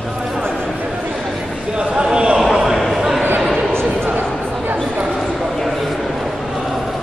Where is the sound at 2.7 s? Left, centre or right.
Centre.